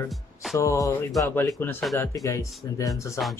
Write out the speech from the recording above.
So ibabalik ko na sa dati guys, and then sa sound.